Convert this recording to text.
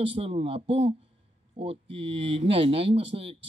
Θέλω να πω ότι ναι, να είμαστε.